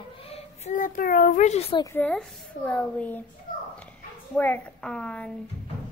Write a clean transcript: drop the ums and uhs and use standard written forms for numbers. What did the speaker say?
Flip her over just like this while we work on.